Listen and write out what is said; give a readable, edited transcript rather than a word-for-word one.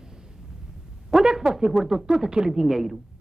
Onde é que você guardou todo aquele dinheiro?